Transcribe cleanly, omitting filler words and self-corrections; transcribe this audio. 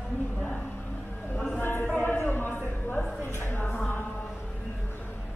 Он, кстати, проводил мастер-класс здесь. Ага.